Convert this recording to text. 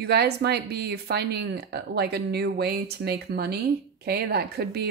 You guys might be finding like a new way to make money, okay? That could be